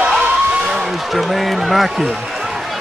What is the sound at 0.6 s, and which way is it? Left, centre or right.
Vehicle, centre.